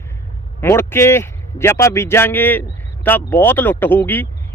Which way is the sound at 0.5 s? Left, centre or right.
Centre.